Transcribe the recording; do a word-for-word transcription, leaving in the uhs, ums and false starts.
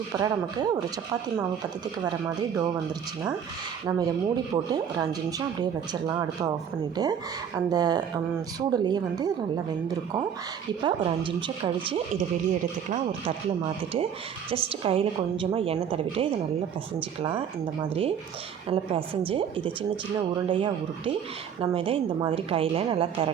சூப்பராக நமக்கு ஒரு சப்பாத்தி மாவு பதத்துக்கு வர மாதிரி டோ வந்துருச்சுன்னா நம்ம இதை மூடி போட்டு ஒரு அஞ்சு நிமிஷம் அப்படியே வச்சிடலாம். அடுப்பை ஆஃப் பண்ணிவிட்டு அந்த சூடுலேயே வந்து நல்லா வெந்திருக்கும். இப்போ ஒரு அஞ்சு நிமிஷம் கழித்து இதை வெளியே எடுத்துக்கலாம். ஒரு தட்டில் மாற்றிட்டு ஜஸ்ட் கையில் கொஞ்சமாக எண்ணெய் தடவிட்டு இதை நல்லா பிசைஞ்சிக்கலாம். இந்த மாதிரி நல்லா பிசைஞ்சு இதை சின்ன சின்ன உருண்டையாக உருட்டி நம்ம இதை இந்த மாதிரி கையில் நல்லா திர.